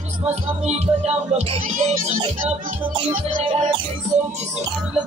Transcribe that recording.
Christmas, mommy, go down the holiday. I'm in love with the I gotta say so. Kiss your mommy.